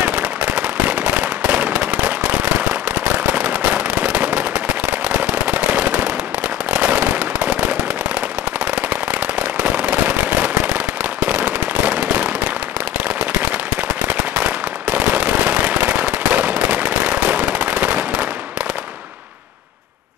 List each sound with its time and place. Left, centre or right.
0.0 s firecracker: centre
6.7 s fireworks: centre
9.6 s firecracker: centre
14.4 s firecracker: right